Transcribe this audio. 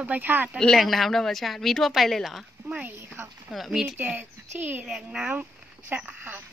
รมชาตินะครับ แหล่งน้ำธรรมชาติมีทั่วไปเลยเหรอ ไม่ครับ เหรอมี มีแต่ที่แหล่งน้ำสะอาด